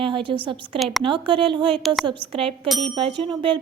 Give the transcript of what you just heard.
હજુ સબસ્ક્રાઈબ ન કરેલ હોય તો સબસ્ક્રાઈબ કરી બાજુનું બેલ.